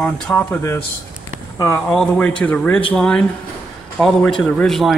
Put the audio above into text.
On top of this, all the way to the ridge line, all the way to the ridge line.